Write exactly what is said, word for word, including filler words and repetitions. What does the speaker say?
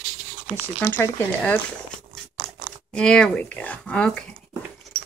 And she's gonna try to get it. Okay. There we go. Okay.